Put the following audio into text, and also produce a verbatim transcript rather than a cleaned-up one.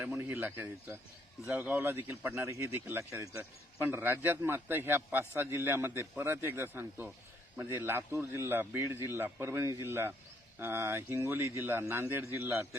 म्हणून हे लक्षात यायचं. जळगावला देखील पडणार हे देखील लक्षात येतं. पण राज्यात मात्र ह्या पाच सहा जिल्ह्यामध्ये, परत एकदा सांगतो, म्हणजे लातूर जिल्हा, बीड जिल्हा, परभणी जिल्हा, हिंगोली जिल्हा, नांदेड जिल्हा.